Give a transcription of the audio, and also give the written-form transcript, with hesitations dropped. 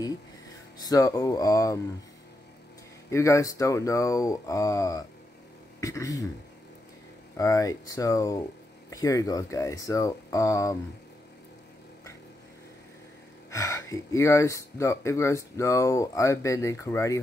So, if you guys don't know, alright, so here it goes, guys. So, you guys know, if you guys know, I've been in karate.